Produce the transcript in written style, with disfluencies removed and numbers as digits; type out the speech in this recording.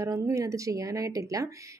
വേറെ ഒന്നും ഇതിനകത്ത് ചെയ്യാനായിട്ടില്ല.